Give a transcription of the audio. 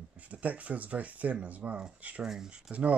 The deck feels very thin as well. Strange. There's no